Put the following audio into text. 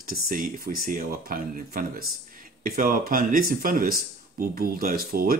To see if we see our opponent in front of us. If our opponent is in front of us, we'll bulldoze forward.